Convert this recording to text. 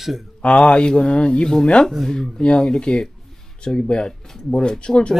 아, 이거는 입으면 그냥 이렇게 저기 뭐야, 뭐래, 쭈글쭈글.